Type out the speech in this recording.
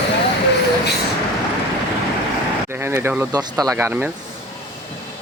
দেখেন, এটা হলো 10তলা গার্মেন্টস।